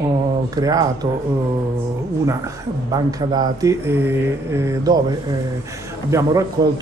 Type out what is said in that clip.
Creato una banca dati dove abbiamo raccolto.